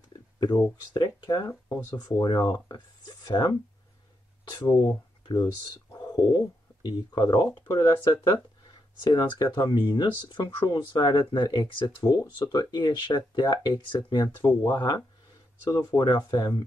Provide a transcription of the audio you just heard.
Bråkstreck här och så får jag 5, 2 plus h i kvadrat på det där sättet. Sedan ska jag ta minus funktionsvärdet när x är 2, så då ersätter jag x med en 2 här. Så då får jag 5.